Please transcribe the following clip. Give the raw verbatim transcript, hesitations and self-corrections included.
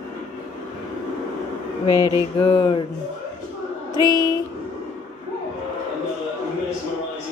Very good. Three.